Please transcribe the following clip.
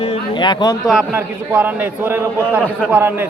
এখন তো আপনার কিছু করার নেই, চোরের উপর তার কিছু করার নেই।